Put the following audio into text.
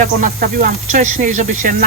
Ja go nastawiłam wcześniej, żeby się